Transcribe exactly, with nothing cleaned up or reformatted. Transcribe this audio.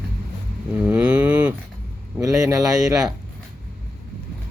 อืม มันเล่นอะไรล่ะ